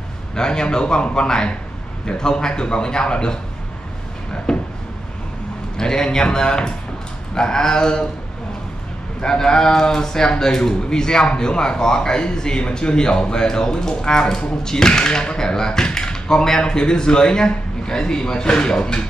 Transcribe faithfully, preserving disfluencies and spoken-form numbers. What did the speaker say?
Đấy, anh em đấu qua một con này để thông hai cực vào với nhau là được. Đấy, đấy thì anh em đã đã đã xem đầy đủ cái video. Nếu mà có cái gì mà chưa hiểu về đấu với bộ A bảy không không chín thì anh em có thể là comment phía bên dưới nhé. Cái gì mà chưa hiểu thì.